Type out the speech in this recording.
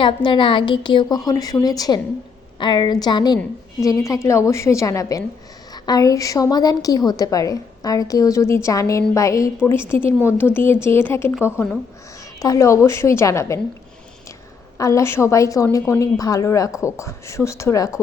আপনারা আগে কেউ কখনো শুনেছেন আর জানেন? জেনে থাকলে অবশ্যই জানাবেন। আর এর সমাধান কি হতে পারে? আর কেউ যদি জানেন বা এই পরিস্থিতির মধ্য দিয়ে যেয়ে থাকেন কখনো, তাহলে অবশ্যই জানাবেন। আল্লাহ সবাইকে অনেক অনেক ভালো রাখুক, সুস্থ রাখুক।